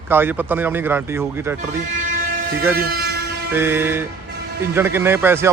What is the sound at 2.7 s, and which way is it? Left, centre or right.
Speech, right.